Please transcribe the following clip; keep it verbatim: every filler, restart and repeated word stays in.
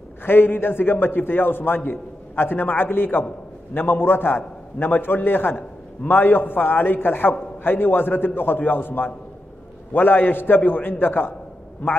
Kheyriidhaan si gammachiifte yaa Usmaan jee. Ati nama aqlii qabu, nama murataadha, nama collee kana. Maa yakhfaa alayka alhaqu, hayni waa sirratti hin dhokatu yaa Usmaan. Walaa yashtabihu cindaka.